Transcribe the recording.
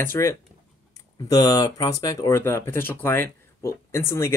Answer it, the prospect or the potential client will instantly get